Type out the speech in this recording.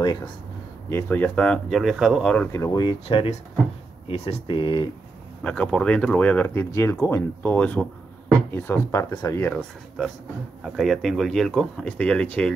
Dejas. Y esto ya está, ya lo he dejado. Ahora lo que le voy a echar es acá por dentro lo voy a vertir yelco en todo eso, esas partes abiertas. Acá ya tengo el yelco, este ya le eché.